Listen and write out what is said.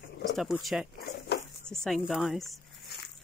Just double check. It's the same guys.